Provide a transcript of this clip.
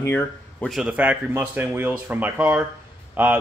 Here, which are the factory Mustang wheels from my car.